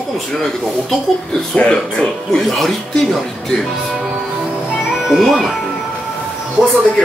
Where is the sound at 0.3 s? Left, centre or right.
Centre.